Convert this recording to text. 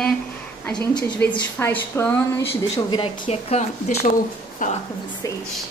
A gente às vezes faz planos. Deixa eu virar aqui a câmera, deixa eu falar com vocês.